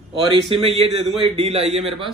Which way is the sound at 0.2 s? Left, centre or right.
Centre.